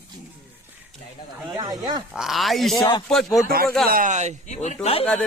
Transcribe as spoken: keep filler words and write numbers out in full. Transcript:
आई शपथ, फोटो बघा, फोटो बघा.